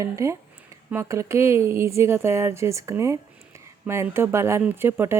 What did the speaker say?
అంటే మొక్కలకి ఈజీగా తయారు చేసుకుని మా ఎంతో బలాన్ని ఇచ్చే.